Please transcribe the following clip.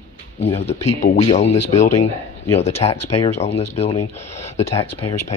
You know, the people, we own this building. You know, the taxpayers own this building. The taxpayers pay.